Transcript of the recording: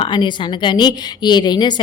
అనేసి అనగానే ఏదైనా.